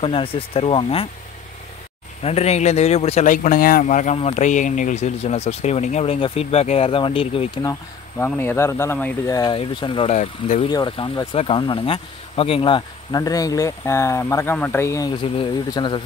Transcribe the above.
கொஞ்சம் அனுசரித்து தருவாங்க. நன்றி நேயர்களே. இந்த வீடியோ பிடிச்சா லைக் பண்ணுங்கள். மறக்காமல் ட்ரை நிகழ்ச்சி யூடியூப் சேனலை சப்ஸ்கிரைப் பண்ணிங்க. அப்படி எங்கள் ஃபீட்பேக்கு வேறு ஏதாவது வண்டி இருக்குது விற்கணும் வாங்கணும் எதாக இருந்தாலும் நம்ம யூடியூப் சேனலோட இந்த வீடியோவோட கமெண்ட் பாக்ஸில் கமெண்ட் பண்ணுங்கள். ஓகேங்களா? நன்றி நேயர்களே. மறக்காமல் try YouTube channel.